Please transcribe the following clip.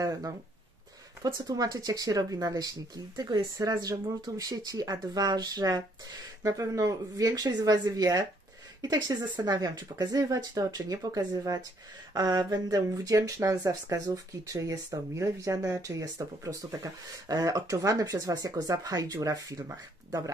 No, po co tłumaczyć, jak się robi naleśniki? Tego jest raz, że multum sieci, a dwa, że na pewno większość z Was wie. I tak się zastanawiam, czy pokazywać to, czy nie pokazywać. Będę wdzięczna za wskazówki, czy jest to mile widziane, czy jest to po prostu taka odczuwane przez Was jako zapchaj dziura w filmach. Dobra.